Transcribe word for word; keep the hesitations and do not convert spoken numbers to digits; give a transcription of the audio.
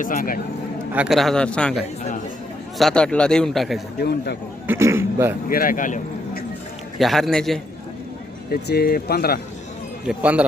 सांगाय. अकरा हजार सांगाय. हा. सात आठला देऊन टाकायचं. देऊन टाकू. बर. गिरायक आल्यावर. हे हरण्याचे? त्याचे पंधरा. म्हणजे पंधरा.